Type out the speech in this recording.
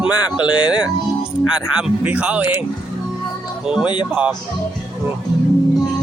มากเลยเนี่ย ทำวิเคราะห์เอาเอง ผมไม่จะบอก